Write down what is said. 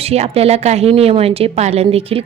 आपल्याला काही नियमांचे पालन देखील.